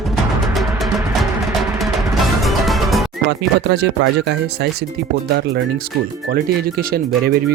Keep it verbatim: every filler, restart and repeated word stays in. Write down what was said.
बातमीपत्राचे प्रायोजक आहे साई सिद्धी Poddar Learning School, quality education wherever.